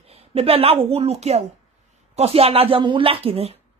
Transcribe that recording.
Maybe la wo look here o. 'Cause ya ladian ne u like mwẹ.